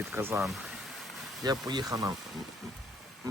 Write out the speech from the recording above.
Казан. Я поїхав на.